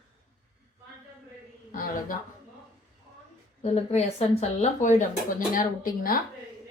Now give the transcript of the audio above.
அவ்வளோதான். இதில் இருக்கிற எசன்ஸ் எல்லாம் போயிடும். அப்படி கொஞ்சம் நேரம் விட்டிங்கன்னா.